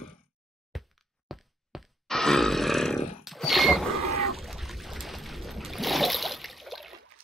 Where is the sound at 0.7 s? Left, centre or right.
Centre.